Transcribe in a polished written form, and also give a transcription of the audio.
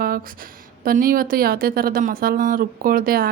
ಬನ್ನಿ, ಇವತ್ತು ಯಾವುದೇ ಥರದ ಮಸಾಲಾನ ರುಬ್ಕೊಳ್ದೆ.